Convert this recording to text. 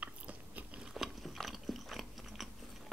(no speech)